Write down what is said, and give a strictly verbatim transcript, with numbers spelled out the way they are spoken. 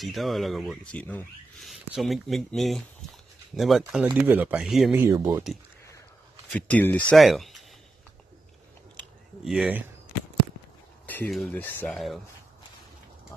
See it a while ago, but see it now. So me, me, me never I no develop. I hear me hear about it. For till the soil. Yeah. Till the soil.